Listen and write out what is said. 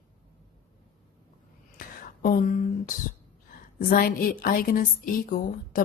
Und sein eigenes Ego.